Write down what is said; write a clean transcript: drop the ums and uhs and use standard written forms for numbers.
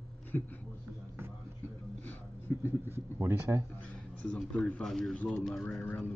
What do you say? He says I'm 35 years old and I ran around the